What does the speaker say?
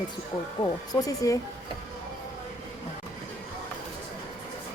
짓고 있고 소시지.